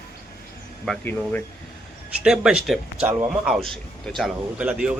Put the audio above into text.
બાકીનું હવે step by step ચાલવામાં આવશે. તો ચાલો, હું પહેલાં દીવો.